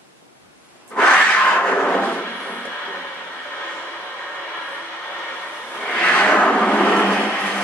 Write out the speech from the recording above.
(no speech)